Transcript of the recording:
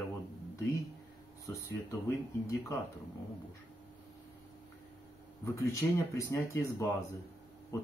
Воды со световым индикатором. О боже. Выключение при снятии с базы.